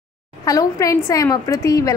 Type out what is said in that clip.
Hello friends, I am Aprati.